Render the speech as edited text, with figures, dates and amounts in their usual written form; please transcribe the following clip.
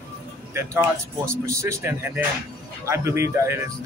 The thoughts was persistent, and then I believe that it is.